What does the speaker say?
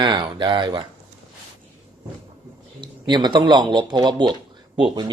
าวได้ว่ะ เนี่ยมันต้องลองลบเพราะว่าบวกบวกมัน